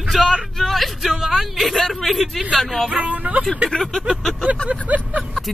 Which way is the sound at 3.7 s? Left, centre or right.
Centre.